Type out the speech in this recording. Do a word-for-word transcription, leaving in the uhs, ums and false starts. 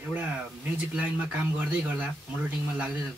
एउटा म्युजिक लाइनमा काम गर्दै गर्दा, मोडलिङमा लाग्दै।